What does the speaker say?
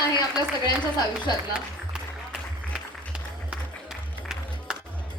आहे आपल्या सगळ्यांच्याच आयुष्यातला.